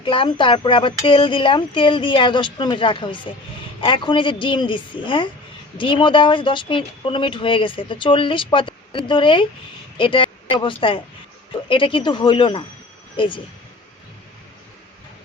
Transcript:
রাখলাম, তারপরে আবার তেল দিলাম, তেল দিয়ে আর 10-15 মিনিট রাখা হয়েছে। এখন এই যে ডিম দিচ্ছি, হ্যাঁ ডিমও দেওয়া হয়েছে, 10 মিনিট 15 মিনিট হয়ে গেছে। তো 40-45 ধরেই এটা অবস্থায়, তো এটা কিন্তু হইলো না। এই যে।